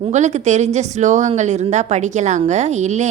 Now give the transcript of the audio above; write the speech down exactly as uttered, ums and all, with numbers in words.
உங்களுக்கு தெரிஞ்ச ஸ்லோகங்கள் இருந்தால் படிக்கலாங்க. இல்லை.